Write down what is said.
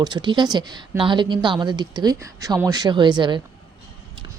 করছো, ঠিক আছে? নাহলে কিন্তু আমাদের দিক থেকেই সমস্যা হয়ে যাবে।